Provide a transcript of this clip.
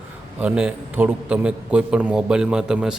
અને થોડુંક તમે કોઈપણ મોબાઈલમાં તમે.